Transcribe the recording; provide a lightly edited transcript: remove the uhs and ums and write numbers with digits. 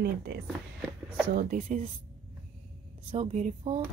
Need this. So this is so beautiful.